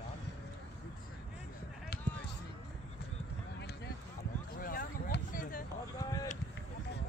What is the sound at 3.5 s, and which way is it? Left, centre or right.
Run, left.